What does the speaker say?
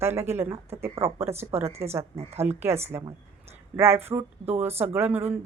परतायला गेलं ना तर ते प्रॉपर असे परतले जात नाहीत हलके असल्यामुळे. ड्रायफ्रूट सगळं मिळून.